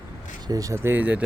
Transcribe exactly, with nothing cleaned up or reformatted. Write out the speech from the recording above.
সেই সাথে এই যেটা।